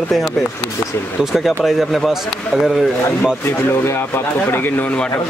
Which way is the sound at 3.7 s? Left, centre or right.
Left.